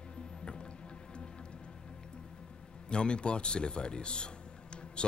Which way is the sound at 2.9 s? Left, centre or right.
Left.